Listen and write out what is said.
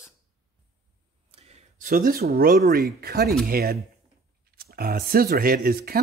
So this rotary cutting head, scissor head, is kind